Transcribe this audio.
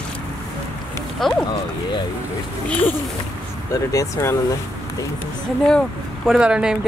Oh. Oh yeah, you good. Let her dance around in the daisies. I know. What about her name?